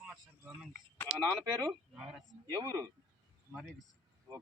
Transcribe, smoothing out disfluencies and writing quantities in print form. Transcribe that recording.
నాన్న పేరు? ఎవరు? మరి.